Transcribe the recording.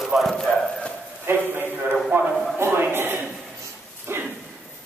Like that. Take me to the one pulling.